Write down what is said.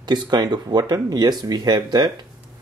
This kind of button, yes, we have that.